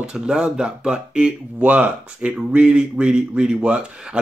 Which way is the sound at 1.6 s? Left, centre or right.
Right.